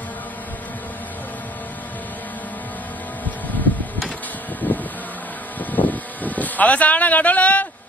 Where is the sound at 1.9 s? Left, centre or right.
Left.